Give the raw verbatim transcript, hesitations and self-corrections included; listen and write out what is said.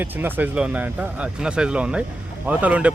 చిన్న సైజులో ఉన్నాయంట. ఆ చిన్న సైజులో ఉన్నాయి. అవతల ఉండే.